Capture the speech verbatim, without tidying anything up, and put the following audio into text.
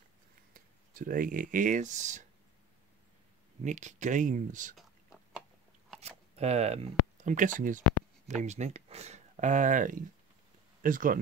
Today it is Nick Games. Um, I'm guessing his name's Nick. Uh, has got